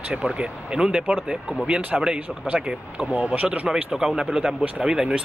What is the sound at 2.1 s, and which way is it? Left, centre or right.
Speech, right.